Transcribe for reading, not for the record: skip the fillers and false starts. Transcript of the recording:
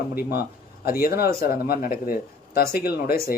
முடியுமா? அது எதனால சார் அந்த மாதிரி நடக்குது? தசைகளினுடைய.